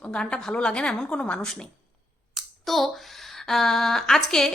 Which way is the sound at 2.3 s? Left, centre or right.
Centre.